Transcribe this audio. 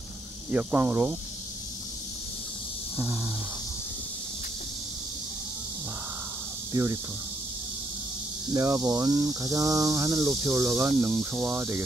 역광으로. 와, beautiful. 내가 본 가장 하늘 높이 올라간 능소화 되겠습니다.